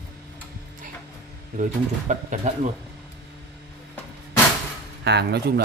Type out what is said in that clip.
Lưới chống chuột bắt cẩn thận luôn. Hàng nói chung là.